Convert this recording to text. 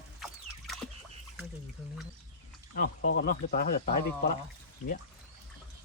น่าจะอยู่ทางนี้นะ เอ้า พอก่อนเนาะ เดี๋ยวปลาเขาจะตาย บิ๊ก พอละ เนี่ย